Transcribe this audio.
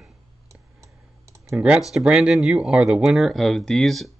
Congrats to Brandon. You are the winner of these